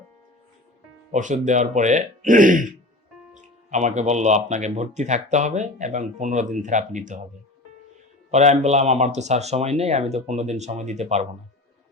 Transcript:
ওষুধ দেওয়ার পরে আমাকে বলল আপনাকে ভর্তি থাকতে হবে এবং 15 দিন থেরাপি নিতে হবে। পরে আমি বললাম আমার তো স্যার সময় নেই, আমি তো 15 দিন সময় দিতে পারবো না।